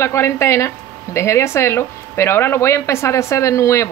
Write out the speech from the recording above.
La cuarentena dejé de hacerlo, pero ahora lo voy a empezar a hacer de nuevo.